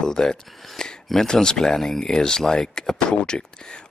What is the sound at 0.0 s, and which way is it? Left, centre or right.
Speech, centre.